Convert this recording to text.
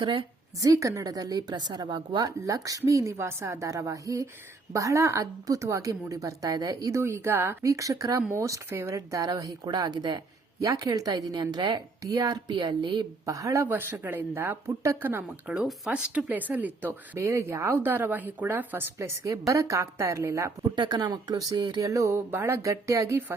ಜೀ ಕನ್ನಡದಲ್ಲಿ ಪ್ರಸಾರವಾಗುವ ಲಕ್ಷ್ಮೀ ನಿವಾಸ ಧಾರಾವಾಹಿ ಬಹಳ ಅದ್ಭುತವಾಗಿ ಮೂಡಿ ಬರ್ತಾ ಇದೆ. ಇದು ಈಗ ವೀಕ್ಷಕರ ಮೋಸ್ಟ್ ಫೇವರೆಟ್ ಧಾರಾವಾಹಿ ಕೂಡ ಆಗಿದೆ. ಯಾಕೆ ಹೇಳ್ತಾ ಇದ್ದೀನಿ ಅಂದ್ರೆ, TRP ಅಲ್ಲಿ ಬಹಳ ವರ್ಷಗಳಿಂದ ಪುಟ್ಟಕ್ಕನ ಮಕ್ಕಳು ಫಸ್ಟ್ ಪ್ಲೇಸ್ ಅಲ್ಲಿ ಇತ್ತು. ಬೇರೆ ಯಾವ ಧಾರಾವಾಹಿ ಕೂಡ ಫಸ್ಟ್ ಪ್ಲೇಸ್ಗೆ ಬರಕ್ ಆಗ್ತಾ ಇರಲಿಲ್ಲ. ಪುಟ್ಟಕ್ಕನ ಮಕ್ಕಳು ಸೀರಿಯಲ್ಲು ಬಹಳ ಗಟ್ಟಿಯಾಗಿ.